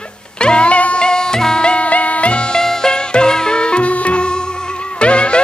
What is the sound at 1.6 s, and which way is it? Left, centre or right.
Music, left.